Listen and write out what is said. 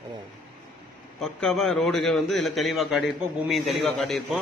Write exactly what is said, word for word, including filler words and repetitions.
பக்காவாக ரோடுகள் வந்து எல்லாம் தெளிவாக காட்டியிருப்போம், பூமியும் தெளிவாக காட்டியிருப்போம்.